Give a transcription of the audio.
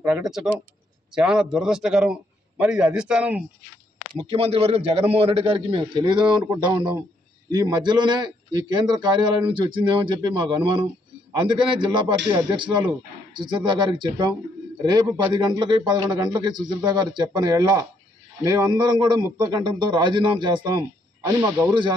ప్రకటించడం చాలా దురదృష్టకరం. మరి ఈ అధిష్టానం ముఖ్యమంత్రి వర్యులు జగన్మోహన్ రెడ్డి గారికి మేము తెలియదు అనుకుంటా ఉన్నాం. ఈ మధ్యలోనే ఈ కేంద్ర కార్యాలయం నుంచి వచ్చిందేమని చెప్పి మాకు అనుమానం. అందుకనే జిల్లా పార్టీ అధ్యక్షురాలు సుచరిత గారికి చెప్పాం. రేపు 10 గంటలకి 11 గంటలకి సుచరిత గారు చెప్పని ఎళ్ళ మేమందరం కూడా ముక్త కంఠంతో రాజీనామా చేస్తాం అని మా గౌరవ.